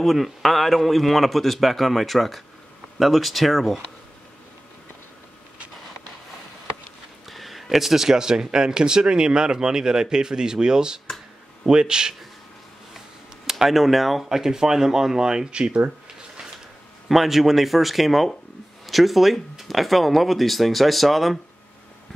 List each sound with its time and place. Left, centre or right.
0.0 s speech: centre
7.2 s speech: centre
13.5 s speech: centre
17.1 s speech: centre